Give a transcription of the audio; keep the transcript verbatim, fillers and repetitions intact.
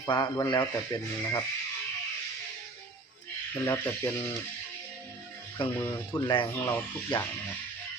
ฟ้าล้วนแล้วแต่เป็นนะครับ ล้วนแล้วแต่เป็น เครื่องมือทุ่นแรงของเราทุกอย่างนะครับ